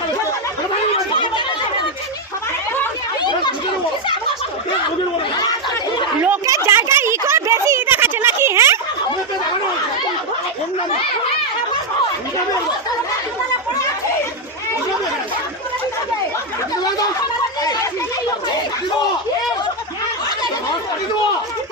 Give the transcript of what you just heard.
লোকের জায়গা ই করে বেশি ই দেখাচ্ছে নাকি? হ্যাঁ।